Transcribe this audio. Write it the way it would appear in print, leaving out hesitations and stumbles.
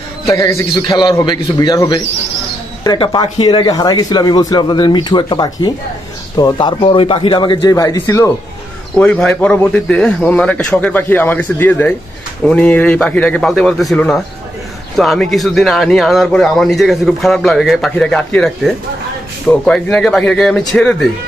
দেখা গেছে কিছু খেলোয়াড় হবে, কিছু বিডার হবে। একটা পাখি এর আগে হারাই গেছিল, আমি বলছিলাম আপনাদের মিঠু একটা পাখি। তো তারপর ওই পাখিটা আমাকে যে ভাই দিছিল, ওই ভাই পরবর্তীতে ওনার একটা শখের পাখি আমার কাছে দিয়ে দেয়। উনি এই পাখিটাকে পালতে পারতেছিল না। তো আমি কিছুদিন আনি, আনার পরে আমার নিজের কাছে খুব খারাপ লাগে পাখিটাকে আটকিয়ে রাখতে। তো কয়েকদিন আগে পাখিটাকে আমি ছেড়ে দিই।